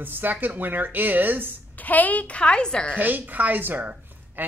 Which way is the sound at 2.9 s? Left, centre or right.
Right.